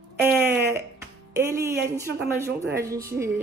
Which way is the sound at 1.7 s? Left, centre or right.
Right.